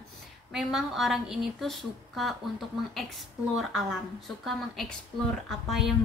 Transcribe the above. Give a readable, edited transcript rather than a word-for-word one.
Memang orang ini tuh suka untuk mengeksplor alam, suka mengeksplor apa yang